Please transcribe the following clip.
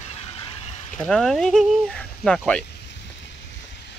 Can I? Not quite.